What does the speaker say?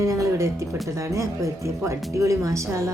ഞങ്ങളിവിടെ എത്തിപ്പെട്ടതാണ്. അപ്പോൾ എത്തിയപ്പോൾ അടിപൊളി മാഷാ.